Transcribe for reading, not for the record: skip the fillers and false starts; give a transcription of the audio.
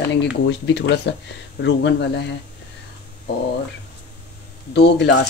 डालेंगे गोश्त भी थोड़ा सा रोगन वाला है, और 2 गिलास।